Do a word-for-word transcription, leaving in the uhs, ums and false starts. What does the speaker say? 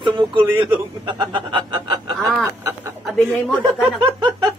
Tumukulilong. Ah, abi mo daghan.